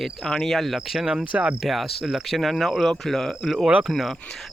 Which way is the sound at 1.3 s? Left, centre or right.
Right.